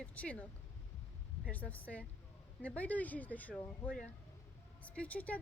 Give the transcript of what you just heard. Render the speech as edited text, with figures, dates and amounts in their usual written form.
Вчинок. Перш за все, небайдужість до чужого горя, співчуття.